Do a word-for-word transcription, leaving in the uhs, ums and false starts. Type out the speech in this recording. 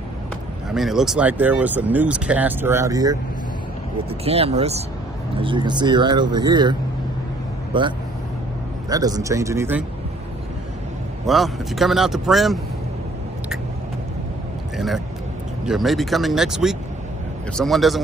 I mean, it looks like there was a newscaster out here with the cameras, as you can see right over here, but that doesn't change anything. Well, if you're coming out to Primm, and uh, you're maybe coming next week, if someone doesn't